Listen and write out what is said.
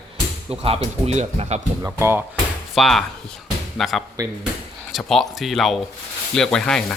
ลูกค้าเป็นผู้เลือกนะครับผมแล้วก็ฝ้า นะครับเป็นเฉพาะที่เราเลือกไว้ให้นะ